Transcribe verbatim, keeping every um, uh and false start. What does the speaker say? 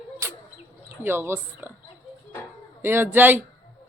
কি অবস্থা। এবার যাই।